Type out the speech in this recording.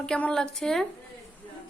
কেমন লাগছে?